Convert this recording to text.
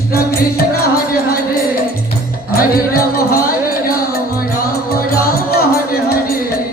Krishna Hare Hare, Hare Ram Hare Ram Ram Ram Hare Hare.